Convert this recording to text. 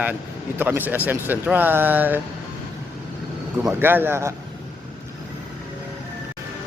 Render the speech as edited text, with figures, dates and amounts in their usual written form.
Dito kami sa SM Central. Gumagala.